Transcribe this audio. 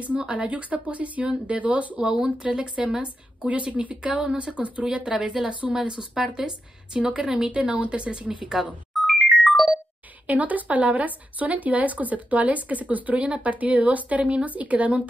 A la yuxtaposición de dos o aún tres lexemas cuyo significado no se construye a través de la suma de sus partes, sino que remiten a un tercer significado. En otras palabras, son entidades conceptuales que se construyen a partir de dos términos y que dan un